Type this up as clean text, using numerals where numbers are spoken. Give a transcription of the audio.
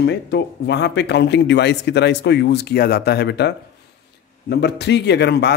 में, तो वहाँ पे काउंटिंग डिवाइस की तरह इसको यूज़ किया जाता है बेटा। नंबर 3 की अगर हम बात